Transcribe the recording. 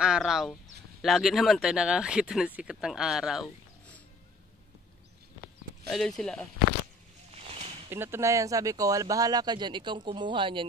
Araw. Lagi naman tayo nakakita ng sikat ng araw. Ano sila ah. Pinatunayan, sabi ko, bahala ka dyan, ikaw ang kumuha niyan.